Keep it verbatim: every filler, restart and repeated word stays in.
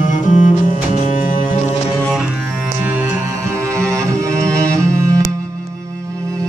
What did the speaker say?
(no speech)